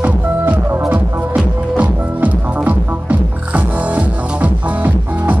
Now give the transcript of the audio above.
(no speech)